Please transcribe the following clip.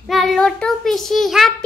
Lotu PC happy.